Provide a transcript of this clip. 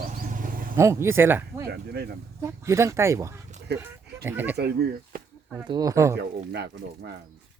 โอ้อยู่ไสล่ะ แขนที่ในนั้น อยู่ทางใต้บ่ อยู่ใส่มือ โอ้ตัว เกี่ยวองค์หน้าคนออกมา